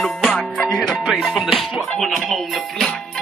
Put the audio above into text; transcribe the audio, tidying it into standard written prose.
The rock, you hear the bass from the truck when I'm on the block.